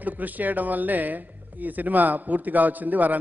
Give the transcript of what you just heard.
కృషి చేయడం వల్లనే ఈ సినిమా పూర్తిగా వచ్చింది. వారు.